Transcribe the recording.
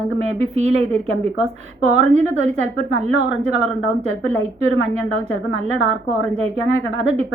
നിങ്ങൾക്ക് may be feel ചെയ്തിരിക്കാം. Because ഇപ്പോൾ ഓറഞ്ചിന്റെ തൊലി ചിലപ്പോൾ നല്ല ഓറഞ്ച് കളർ ഉണ്ടാവും, ചിലപ്പോൾ ലൈറ്റ് ഒരു മഞ്ഞ ഉണ്ടാവും, ചിലപ്പോൾ നല്ല ഡാർക്ക് ഓറഞ്ച് ആയിരിക്കും, അങ്ങനെയൊക്കെ ഉണ്ട്. അത് ഡിപ്പെൻഡ്.